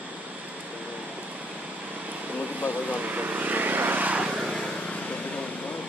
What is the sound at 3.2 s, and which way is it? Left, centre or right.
Vehicle, right.